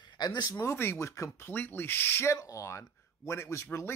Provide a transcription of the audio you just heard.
And this movie was completely shit on when it was released.